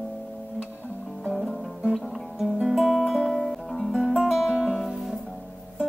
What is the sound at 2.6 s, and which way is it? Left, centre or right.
Guitar, centre.